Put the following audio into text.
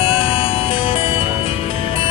(no speech)